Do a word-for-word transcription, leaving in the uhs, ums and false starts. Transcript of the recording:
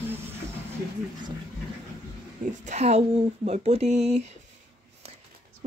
Need a towel for my body.